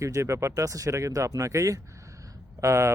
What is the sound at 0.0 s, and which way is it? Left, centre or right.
Speech, right.